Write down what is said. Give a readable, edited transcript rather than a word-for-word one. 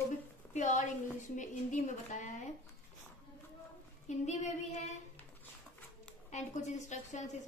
वो भी pure English में, हिंदी में बताया है, हिंदी में भी है एंड कुछ इंस्ट्रक्शंस।